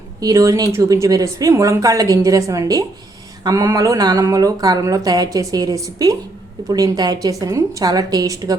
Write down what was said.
ఈరోజు నేను చూపించే రెసిపీ ములంకాళ్ళ గింజ రసం అండి. అమ్మమ్మలు నానమ్మలు కాలంలో తయారు చేసే రెసిపీ ఇప్పుడు నేను తయారు చేశాను. చాలా టేస్ట్గా.